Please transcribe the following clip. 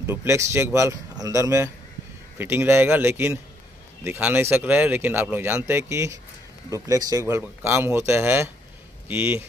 Duplex check valve अंदर में fitting रहेगा, लेकिन दिखा नहीं सक रहे हैं। लेकिन आप लोग जानते हैं कि duplex check valve का काम होता है कि।